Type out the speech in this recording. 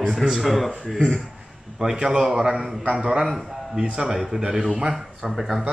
Gitu. Apalagi kalau orang kantoran bisa lah itu dari rumah sampai kantor.